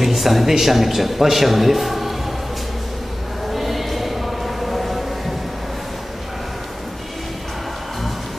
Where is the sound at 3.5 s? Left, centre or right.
Centre.